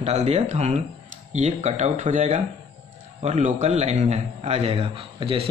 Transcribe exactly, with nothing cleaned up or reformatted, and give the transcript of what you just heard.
डाल दिया तो हम ये कटआउट हो जाएगा और लोकल लाइन में आ जाएगा। और जैसे।